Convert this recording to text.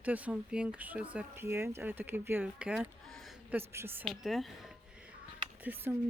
Te są większe za 5, ale takie wielkie, bez przesady. Te są